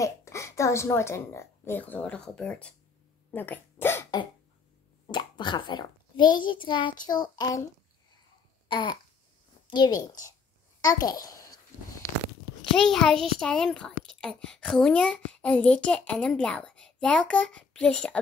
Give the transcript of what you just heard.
Nee, dat is nooit een wereldoorlog gebeurd. Oké. Ja, we gaan verder. Weet het raadsel en je wint. Oké. Drie huizen staan in brand. Een groene, een witte en een blauwe. Welke blussen?